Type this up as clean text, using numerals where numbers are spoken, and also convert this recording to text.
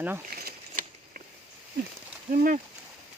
เนาะ ขึ้นมา